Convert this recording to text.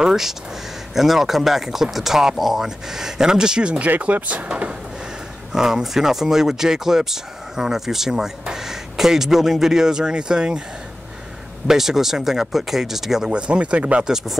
First, and then I'll come back and clip the top on. And I'm just using J-clips. If you're not familiar with J-clips, I don't know if you've seen my cage building videos or anything. Basically the same thing I put cages together with. Let me think about this before.